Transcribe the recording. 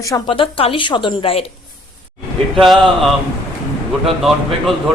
সম্পাদক কালী সদন রায়ের। এটা গোটা নর্থ বেঙ্গল।